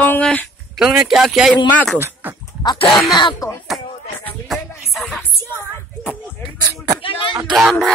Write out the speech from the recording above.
Es que aquí hay un maco. Aquí hay maco. Aquí hay.